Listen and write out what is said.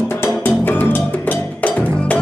(no speech)